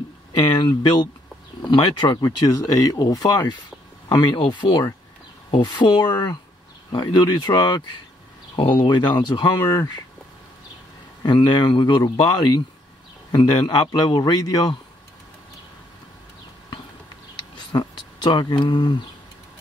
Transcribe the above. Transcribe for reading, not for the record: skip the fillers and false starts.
And build my truck, which is a 05. I mean 04. 04, light duty truck, all the way down to Hummer. And then we go to body, and then up level radio. It's not talking.